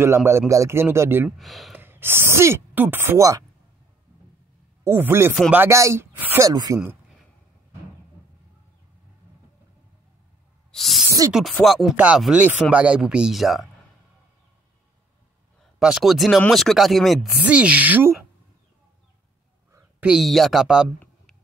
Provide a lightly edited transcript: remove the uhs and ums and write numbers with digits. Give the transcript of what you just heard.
La m pral kite nou tande l. Si tout fwa ou vle fon bagay, fè l ou fini. Si tout fwa ou ta vle fon bagay pou peyi sa. Paske ou di nan mwens ke 90 jou, peyi a kapab.